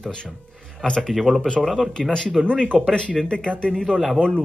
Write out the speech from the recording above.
Hasta que llegó López Obrador, quien ha sido el único presidente que ha tenido la voluntad.